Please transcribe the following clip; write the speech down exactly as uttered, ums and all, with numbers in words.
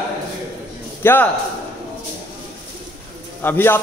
क्या अभी आप।